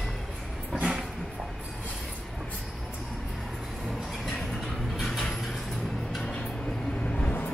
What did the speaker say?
(no speech)